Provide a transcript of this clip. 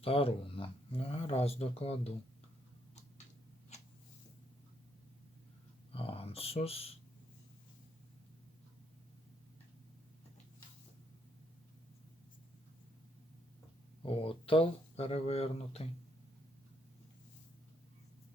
Та руна. Ну, гаразд, докладу. Ансус. Отал перевернутий.